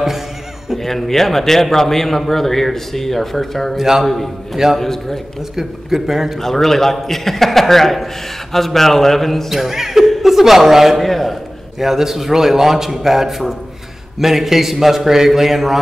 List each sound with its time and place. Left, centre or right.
0.8 s a man's voice: centre
3.7 s a man's voice: centre
4.0 s a man's voice: centre
5.6 s a man's voice: centre
6.4 s a man's voice: centre
9.5 s speech: centre
10.0 s chuckle: centre
11.0 s a man's voice: centre
11.8 s a man's voice: centre